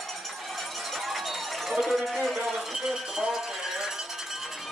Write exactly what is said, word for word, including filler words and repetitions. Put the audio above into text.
Number thirty-two, Melvin Smith, the ball carrier.